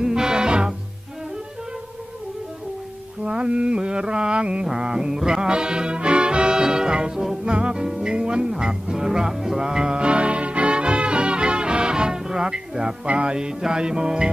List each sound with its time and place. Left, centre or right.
0.0 s music: centre
3.3 s mantra: right
4.6 s music: centre
13.0 s mantra: right